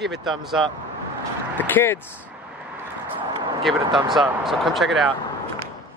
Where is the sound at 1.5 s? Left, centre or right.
Left.